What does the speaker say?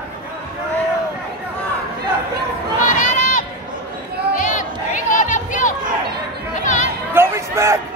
Come on, Adam! Yeah, there you go, now peel. Come on. Don't reach back!